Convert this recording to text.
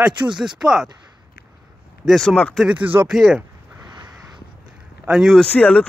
I choose this spot. There's some activities up here. And you will see a little